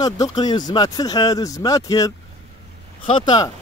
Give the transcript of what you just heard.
D lqeḍ, ur tzemmar ad tfetḥed, ur tzemmar ad tged. Xaṭar.